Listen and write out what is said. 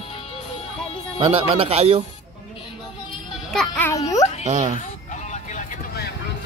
Mana Kak Ayu? Kak Ayu? Ah.